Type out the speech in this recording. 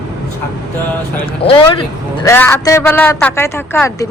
7টা 7:30। ওর রাতের বেলা তাকায় থাকা আর দিন।